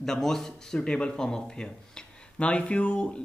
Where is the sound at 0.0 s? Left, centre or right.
Centre.